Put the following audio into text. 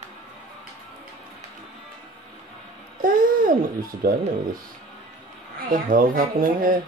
I'm not used to driving it with this. What the hell's happening here?